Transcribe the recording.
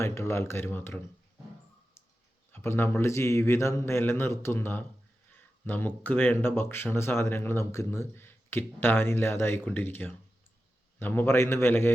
ആയിട്ടുള്ള ആൾക്കാർ മാത്രമാണ്. അപ്പോൾ നമ്മളുടെ ജീവിതം നിലനിർത്തുന്ന നമുക്ക് വേണ്ട ഭക്ഷണ സാധനങ്ങൾ നമുക്കിന്ന് കിട്ടാനില്ലാതായിക്കൊണ്ടിരിക്കുകയാണ്. നമ്മൾ പറയുന്ന വില.